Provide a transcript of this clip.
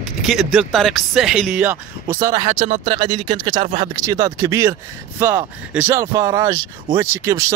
كيؤدي للطريق الساحلية. وصراحة الطريقة ديالي كانت كتعرف واحد الاكتظاظ كبير، فجا الفرج وهذا الشيء كيبشر.